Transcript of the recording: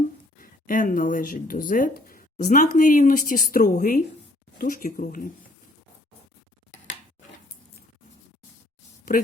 N належить до Z. Знак нерівності строгий, дужки круглі.